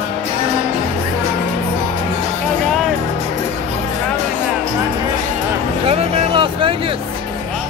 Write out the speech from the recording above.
Go guys! Traveling Man, Las Vegas!